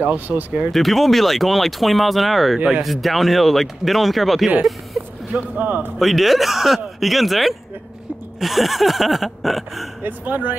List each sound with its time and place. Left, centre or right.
0.0 s speech: right
0.7 s speech: centre
5.0 s a sound: right
5.3 s speech: right
5.9 s speech: centre
10.0 s speech: right